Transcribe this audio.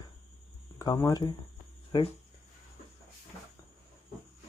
Gamma ray, right?